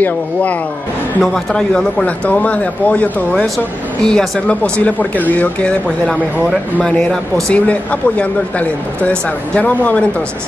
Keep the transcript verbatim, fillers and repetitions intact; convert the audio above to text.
Wow. Nos va a estar ayudando con las tomas de apoyo, todo eso, y hacer lo posible porque el video quede pues de la mejor manera posible, apoyando el talento. Ustedes saben. Ya nos vamos a ver entonces.